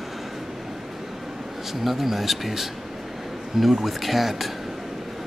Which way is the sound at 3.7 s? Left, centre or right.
Centre.